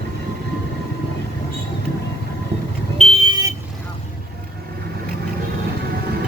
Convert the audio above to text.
(no speech)